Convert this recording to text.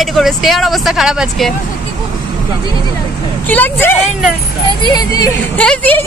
করবে। স্নেহার অবস্থা খারাপ আজকে। কি লাগছে?